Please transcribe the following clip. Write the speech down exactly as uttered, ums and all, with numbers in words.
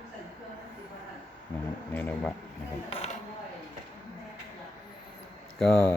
นะฮะเนื้อนวะนะครับ ก็